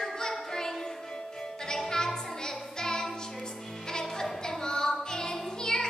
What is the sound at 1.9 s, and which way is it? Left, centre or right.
Music, left.